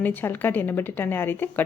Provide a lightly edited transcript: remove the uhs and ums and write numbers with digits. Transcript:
છાલ કાઢી અને બટેટાને આ રીતે કટ.